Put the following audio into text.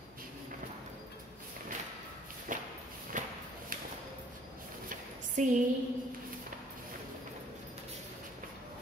C.